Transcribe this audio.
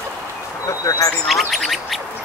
They're heading off.